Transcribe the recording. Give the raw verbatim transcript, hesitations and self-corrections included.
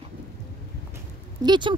Geçim.